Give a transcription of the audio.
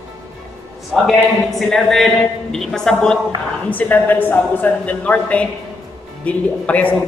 So again, mean sea level, dili pasabot, ang mean sea level sa Agusan del Norte, dili parehas.